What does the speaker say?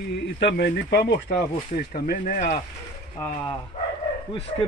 E também, né, para mostrar a vocês também, né, o esquema.